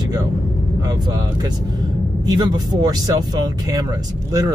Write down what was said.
Ago of because even before cell phone cameras, literally.